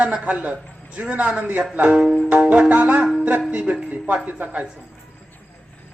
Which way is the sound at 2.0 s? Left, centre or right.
Centre.